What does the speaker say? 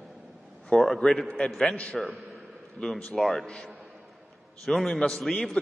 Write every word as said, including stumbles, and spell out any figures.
For a great adventure looms large. Soon we must leave the